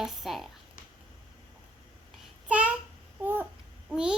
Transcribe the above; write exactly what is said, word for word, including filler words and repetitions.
였어요. 자, we.